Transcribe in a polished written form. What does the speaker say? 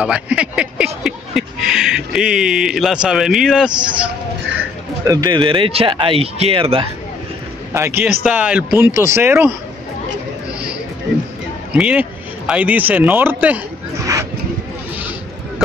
Y las avenidas de derecha a izquierda. Aquí está el punto cero. Mire, ahí dice norte.